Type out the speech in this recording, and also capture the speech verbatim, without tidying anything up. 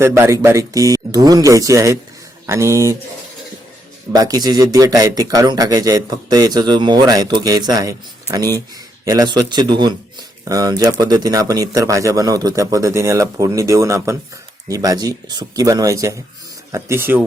बारीक बारीक ती धुवून घ्यायची आहेत आणि बाकीचे जे देठ आहेत ते काढून टाकायचे आहेत. फक्त याचा जो मोहर आहे तो घ्यायचा आहे आणि याला स्वच्छ धुवून ज्या पद्धतीने आपण इतर भाज्या बनवतो त्या पद्धतीने याला फोडणी देऊन आपण ही भाजी सुकी बनवायची आहे. अतिशय.